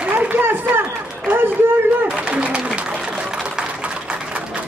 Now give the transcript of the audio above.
Herkese özgürlük.